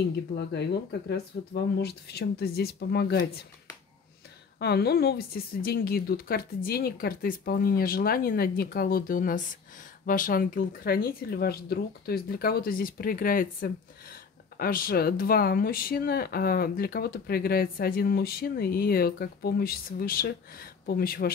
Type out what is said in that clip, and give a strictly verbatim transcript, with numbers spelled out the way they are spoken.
Деньги блага, и он как раз вот вам может в чем-то здесь помогать. А, ну новости, если деньги идут. Карта денег, карта исполнения желаний на дне колоды у нас ваш ангел-хранитель, ваш друг. То есть для кого-то здесь проиграется аж два мужчины, а для кого-то проиграется один мужчина и как помощь свыше, помощь вашей.